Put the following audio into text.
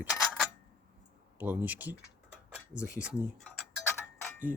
Плавнички захисні. І